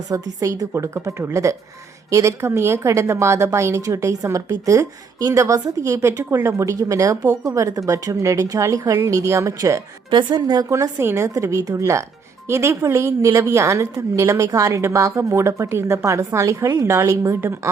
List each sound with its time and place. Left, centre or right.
0.1 s a woman's voice: right
0.7 s a woman's voice: right
10.1 s a woman's voice: right